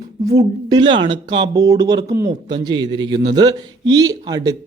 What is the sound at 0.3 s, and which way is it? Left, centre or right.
Speech, centre.